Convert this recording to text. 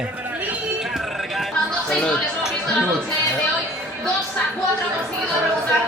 Seis goles hemos visto en la noche de hoy. 2-4 ha conseguido remontar.